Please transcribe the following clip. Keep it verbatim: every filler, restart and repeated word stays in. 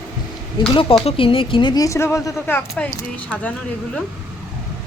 এগুলো কত কিনে কিনে দিয়েছিল বলতো তোকে আপ্পা, এই যে এই সাজানোর এগুলো?